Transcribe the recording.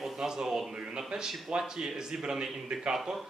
Одна за одною. На першій платі зібраний індикатор.